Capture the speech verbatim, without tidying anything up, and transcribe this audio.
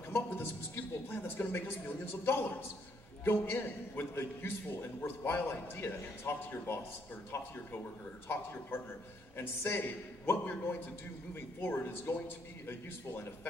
Come up with this most beautiful plan that's gonna make us millions of dollars. Go in with a useful and worthwhile idea and talk to your boss, or talk to your coworker, or talk to your partner, and say what we're going to do moving forward is going to be a useful and effective.